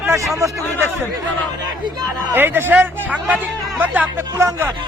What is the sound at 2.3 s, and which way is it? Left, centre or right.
A man's voice, right.